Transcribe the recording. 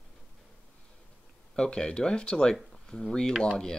Okay, do I have to, like, re-log in?